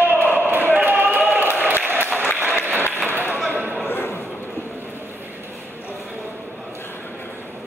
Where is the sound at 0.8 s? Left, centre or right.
Right.